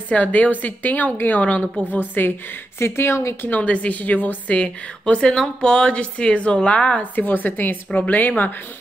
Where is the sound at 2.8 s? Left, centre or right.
Left.